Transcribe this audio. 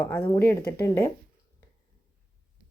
അതും കൂടി എടുത്തിട്ടുണ്ട്.